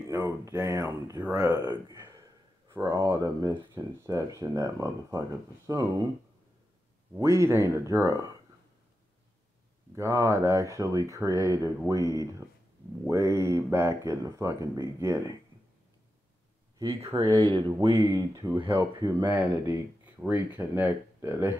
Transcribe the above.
No damn drug. For all the misconception that motherfuckers assume, weed ain't a drug. God actually created weed way back in the fucking beginning. He created weed to help humanity reconnect.